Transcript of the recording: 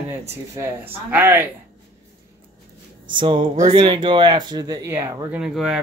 It too fast. All right. So we're gonna go after the, yeah, we're gonna go after.